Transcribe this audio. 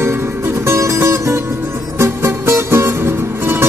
(no speech)